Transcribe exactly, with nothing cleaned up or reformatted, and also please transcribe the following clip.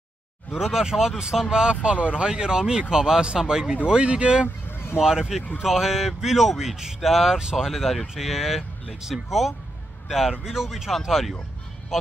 درود بر شما دوستان و follower های گرامی، کاوه هستم با یک ویدئوی دیگه، معرفی کوتاه Willow Beach در ساحل دریاچه Lake Simcoe در Willow Beach، آنتاریو.